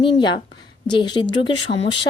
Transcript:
যে হৃদরোগের সমস্যা।